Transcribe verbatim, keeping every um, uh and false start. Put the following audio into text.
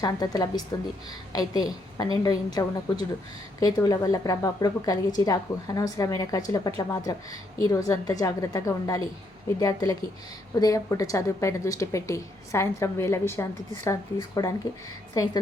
ప్రశాంతత లభిస్తుంది. అయితే పన్నెండో ఇంట్లో ఉన్న కుజుడు కేతువుల వల్ల ప్రభ అప్పుడప్పుడు కలిగే చిరాకు, అనవసరమైన ఖర్చుల పట్ల మాత్రం ఈ రోజంతా జాగ్రత్తగా ఉండాలి. విద్యార్థులకి ఉదయం పూట చదువుపైన దృష్టి పెట్టి సాయంత్రం వేళ విశ్రాంతి విశ్రాంతి తీసుకోవడానికి స్నేహితులు.